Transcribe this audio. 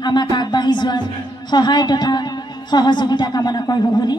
আমাক আগবাঢ়ি যোৱাত সহায় তথা সহযোগিতা কামনা কৰিব বুলি।